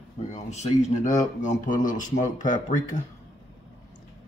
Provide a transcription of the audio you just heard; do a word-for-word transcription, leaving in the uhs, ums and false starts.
We're gonna season it up. We're gonna put a little smoked paprika.